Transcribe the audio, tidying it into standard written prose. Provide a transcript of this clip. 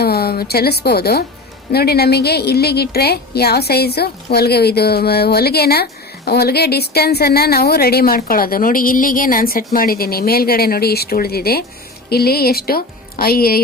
ಚಲಿಸ್ಬೋದು. ನೋಡಿ, ನಮಗೆ ಇಲ್ಲಿಗಿಟ್ರೆ ಯಾವ ಸೈಜು ಹೊಲಿಗೆ, ಇದು ಹೊಲಿಗೆ ಡಿಸ್ಟೆನ್ಸ್ ಅನ್ನ ನಾವು ರೆಡಿ ಮಾಡ್ಕೊಳ್ಳೋದು. ನೋಡಿ, ಇಲ್ಲಿಗೆ ನಾನು ಸೆಟ್ ಮಾಡಿದ್ದೀನಿ. ಮೇಲ್ಗಡೆ ನೋಡಿ ಇಷ್ಟು ಉಳಿದಿದೆ. ಇಲ್ಲಿ ಎಷ್ಟು?